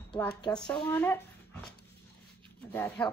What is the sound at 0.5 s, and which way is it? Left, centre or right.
Speech, centre.